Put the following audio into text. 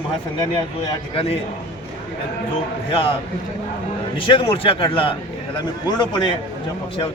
महासंघाने आज जो या ठिकाणी जो ह्या निषेध मोर्चा काढला, त्याला मी पूर्णपणे आमच्या पक्षा.